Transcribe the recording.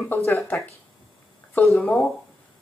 Of the attack. Furthermore,